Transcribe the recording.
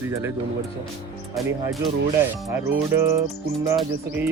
झाले 2 वर्ष. आणि हा जो रोड आहे, हा रोड पुन्हा जसं काही.